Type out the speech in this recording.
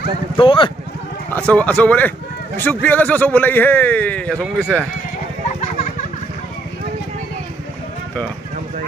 ꯇꯣ ꯑꯆꯧꯕ ꯂꯩ꯫ ꯄꯤꯁꯨꯛ ꯄꯤꯛꯑꯒꯁꯨ ꯑꯆꯧꯕ ꯂꯩꯍꯦ ꯑꯁꯣꯝꯒꯤꯁꯦ꯫ ꯇꯣ꯫